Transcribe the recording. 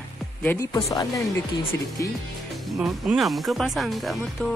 Jadi persoalan dia King CDT, ngam ke pasang kat motor?